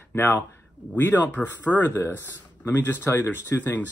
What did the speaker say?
Now, we don't prefer this. Let me just tell you there's two things.